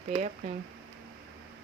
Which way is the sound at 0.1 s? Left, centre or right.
Right.